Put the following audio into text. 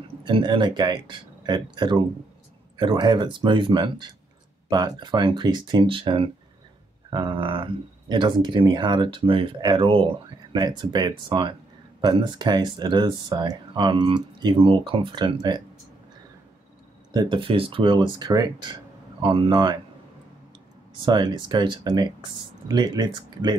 In a gate, it'll have its movement, but if I increase tension, it doesn't get any harder to move at all, and that's a bad sign. But in this case it is, so I'm even more confident that the first wheel is correct on 9. So let's go to the next. Let's